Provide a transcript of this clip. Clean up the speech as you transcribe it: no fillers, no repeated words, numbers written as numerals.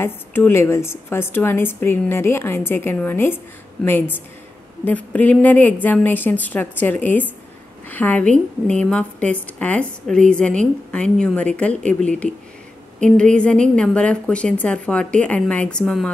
Has two levels. First one is preliminary and second one is mains. The preliminary examination structure is having name of test as reasoning and numerical ability. In reasoning, number of questions are 40 and maximum